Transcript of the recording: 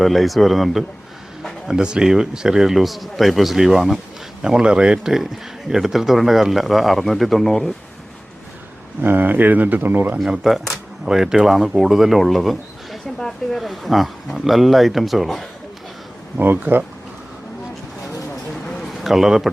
Lies വരുന്നുണ്ട്. അതിന്റെ sleeve ചെറിയൊരു ലൂസ് ടൈപ്പ് സ്ലീവാണ്. ഞങ്ങളുടെ റേറ്റ് എടുത്തെടുത്ത് വരേണ്ട കാര്യമില്ല. അത് 690, 790 അങ്ങനത്തെ റേറ്റുകളാണ് കൂടുതലും ഉള്ളത്. ആ, നല്ല ഐറ്റംസുകൾ നോക്കുക. കളറ്.